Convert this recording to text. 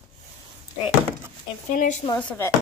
Great. I finished most of it.